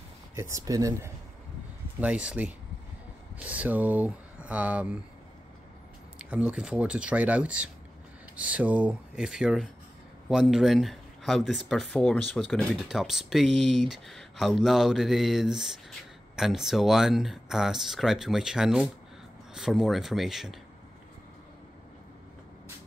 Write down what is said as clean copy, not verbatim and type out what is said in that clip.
It's spinning nicely, so I'm looking forward to try it out. So if you're wondering how this performs, what's going to be the top speed, how loud it is, and so on, subscribe to my channel for more information.